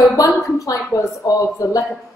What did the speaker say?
One complaint was of the lack of